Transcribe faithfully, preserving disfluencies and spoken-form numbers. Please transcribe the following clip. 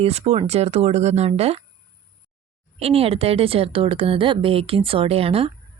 Teaspoon ചേർത്ത് കൊടുക്കുന്നുണ്ട്. ഇനി അടുത്തായിട്ട് ചേർത്ത് കൊടുക്കുന്നത് ബേക്കിംഗ് സോഡയാണ്.